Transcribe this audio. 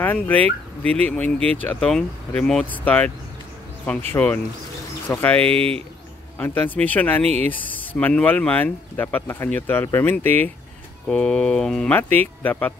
Handbrake, dili mo engage atong remote start function. So kay ang transmission ani is manual man, dapat naka-neutral permente. Kung matic, dapat.